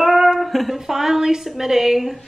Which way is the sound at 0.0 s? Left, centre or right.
Centre.